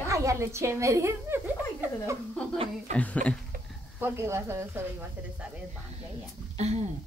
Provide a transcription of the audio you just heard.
Ay, ya le eché, me dice. Ay, que se lo Porque solo iba a hacer esa vez, va, ya.